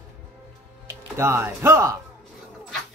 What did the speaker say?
Die. Huh!